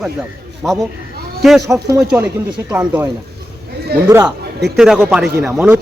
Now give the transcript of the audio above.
কাছে দাও, ভাবো কে সবসময় চলে কিন্তু সে ক্লান্ত হয় না। বন্ধুরা দেখতে থাকো পারে কিনা, মনে হচ্ছে।